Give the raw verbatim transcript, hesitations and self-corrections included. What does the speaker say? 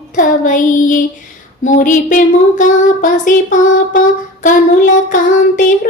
ముగ్ధవయ్యి మురిపెముగా పసిపాప కనుల కాంతి.